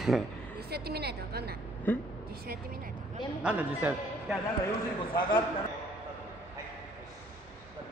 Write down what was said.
実際やってみないとわかんない。実際やってみないとわかんない。なんだ実際。いや、だから要するにこう下がった。